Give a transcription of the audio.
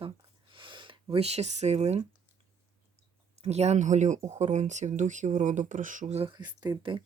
Так. Вищі сили, янголів, охоронців, духів роду прошу захистити.